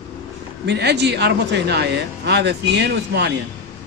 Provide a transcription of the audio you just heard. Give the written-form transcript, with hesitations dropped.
من اجي اربط هنايا هذا 2 و8.